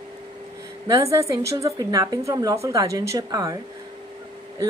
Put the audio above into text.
Thus, the essentials of kidnapping from lawful guardianship are: